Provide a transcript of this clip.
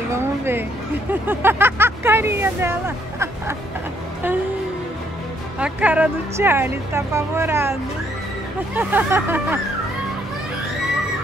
Vamos ver. A carinha dela. A cara do Charlie tá apavorado.